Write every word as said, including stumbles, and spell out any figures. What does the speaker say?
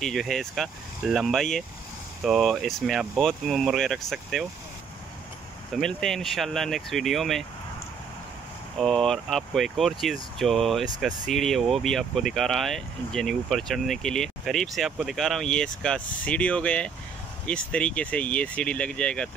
जो है इसका लंबाई है, तो इसमें आप बहुत मुर्गे रख सकते हो। तो मिलते हैं इंशाल्लाह नेक्स्ट वीडियो में। और आपको एक और चीज़ जो इसका सीढ़ी है वो भी आपको दिखा रहा है, यानी ऊपर चढ़ने के लिए करीब से आपको दिखा रहा हूँ। ये इसका सीढ़ी हो गया है, इस तरीके से ये सीढ़ी लग जाएगा। तो।